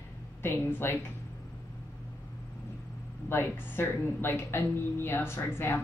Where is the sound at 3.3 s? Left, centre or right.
Left.